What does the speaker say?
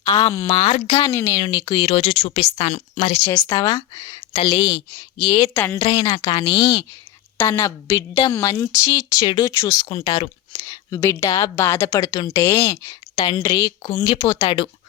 ఆ మార్గాన్ని నేను నీకు ఈరోజు చూపిస్తాను. మరి చేస్తావా తల్లి? ఏ తండ్రైనా కానీ తన బిడ్డ మంచి చెడు చూసుకుంటారు. బిడ్డ బాధపడుతుంటే తండ్రి కుంగిపోతాడు.